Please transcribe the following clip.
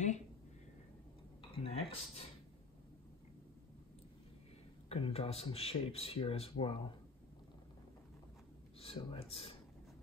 Okay. Next, I'm gonna draw some shapes here as well. So let's